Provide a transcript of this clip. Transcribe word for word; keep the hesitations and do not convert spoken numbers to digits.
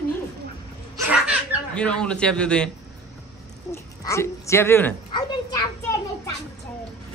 मेरो औँलो च्याप्दिउ त यहाँ, च्याप्दिउ न।